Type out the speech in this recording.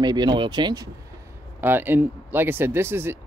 Maybe an oil change. And like I said, this is